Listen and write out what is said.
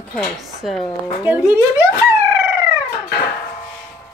Okay, so.